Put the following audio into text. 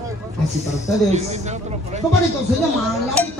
Así para ustedes. Compadrito, se llama La Única.